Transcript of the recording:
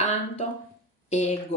Tanto ego.